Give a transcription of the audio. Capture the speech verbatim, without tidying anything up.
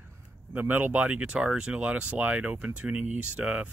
The metal body guitars, you know, a lot of slide, open tuning E stuff.